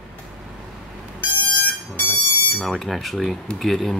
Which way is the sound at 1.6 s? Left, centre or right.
Left.